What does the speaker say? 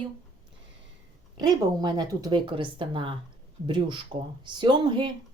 Риба у мене тут використана брюшко сьомги.